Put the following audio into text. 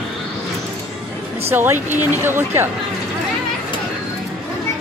It's the light you need to look at.